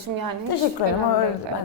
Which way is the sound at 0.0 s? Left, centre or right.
Right.